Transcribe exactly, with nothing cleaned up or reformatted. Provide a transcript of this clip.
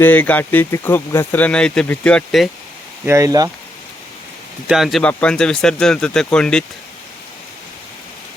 ते गाठी इथे खूप घसरण आहे, इथे भीती वाटते यायला. तिथे आमच्या बाप्पांचं विसर्जन होतं त्या कोंडीत.